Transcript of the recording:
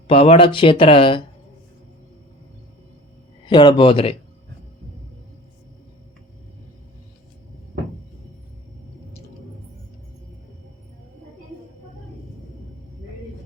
ಪವಾಡ ಕ್ಷೇತ್ರ ಹೇಳ್ಬೋದ್ರಿ.